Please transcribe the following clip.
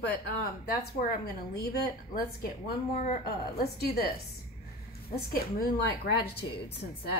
But that's where I'm going to leave it. Let's get one more. Let's do this. Let's get Moonlight Gratitude, since that